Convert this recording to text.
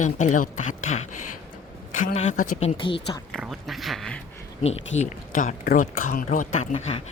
ดินไปโลตัสค่ะ ข้างหน้าก็จะเป็นที่จอดรถนะคะ นี่ที่จอดรถของโลตัสนะคะ